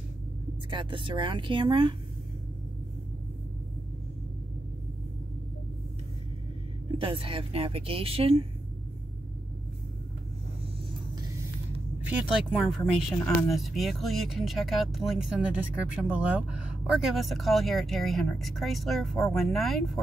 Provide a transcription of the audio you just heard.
It's got the surround camera. It does have navigation. If you'd like more information on this vehicle, you can check out the links in the description below or give us a call here at Terry Henricks Chrysler, 419.